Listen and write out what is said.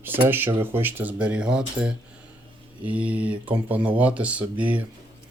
Все, що ви хочете зберігати і компонувати собі.